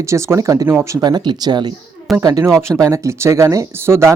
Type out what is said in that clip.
చేసుకొని continue option పైన click చేయాలి. మనం కంటిన్యూ ఆప్షన్ పైన క్లిక్ చేయగానే సో దాని